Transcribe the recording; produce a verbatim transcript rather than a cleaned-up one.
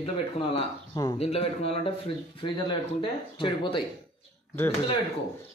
దీంట్లో పెట్టుకున్నాలా, దీంట్లో పెట్టుకున్నాలంటే ఫ్రిడ్జ్ ఫ్రీజర్లో పెట్టుకుంటే చెడిపోతాయి. ఫ్రిడ్జ్లో పెట్టుకో.